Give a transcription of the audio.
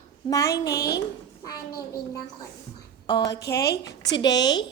My name. My name is นางขวัญ Okay. Today.